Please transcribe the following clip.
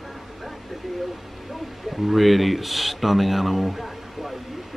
Really stunning animal.